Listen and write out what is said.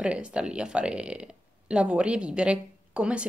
star lì a fare lavori e vivere come se